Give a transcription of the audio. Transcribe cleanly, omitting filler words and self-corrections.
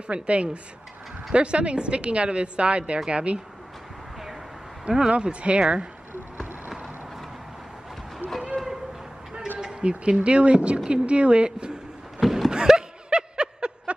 Different things. There's something sticking out of his side there, Gabby. Hair? I don't know if it's hair. You can do it, you can do it.